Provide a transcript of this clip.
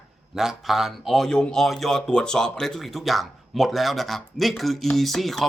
นะผ่านอย.ตรวจสอบอะไรทุกสิ่งทุกอย่างหมดแล้วนะครับ นี่คือ Easy